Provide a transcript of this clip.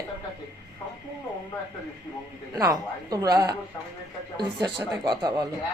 নাও তোমরা লিসার সাথে কথা বলো।